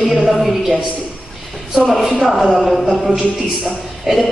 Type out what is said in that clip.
Da lui richiesti. Somma rifiutata dal progettista ed è